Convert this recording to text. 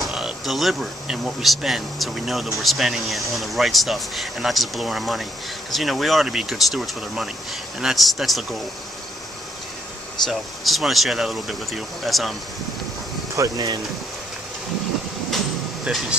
Deliberate in what we spend, so we know that we're spending it on the right stuff and not just blowing our money. Because, you know, we are to be good stewards with our money, and that's the goal. So, just want to share that a little bit with you as I'm putting in 50